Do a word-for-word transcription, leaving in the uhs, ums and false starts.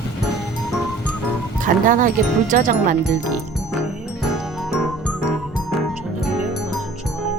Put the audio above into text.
간단하게 불짜장 만들기. 이렇게 간단하게 먹으면 돼요. 저는 매운맛을 좋아해요.